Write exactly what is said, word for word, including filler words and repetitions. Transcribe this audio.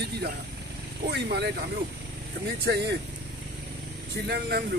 ကြည့်တာကိုယ့်အိမ်မှာလည်းဒါမျိုးထမင်းချက်ရင်ခြေလန်းလန်း။